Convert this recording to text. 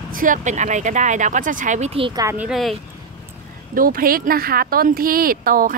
เชือกเป็นอะไรก็ได้ดาวก็จะใช้วิธีการนี้เลย ดูพริกนะคะ ต้นที่โตข